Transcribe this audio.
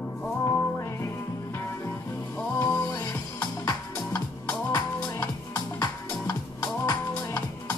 Always, always, always, always.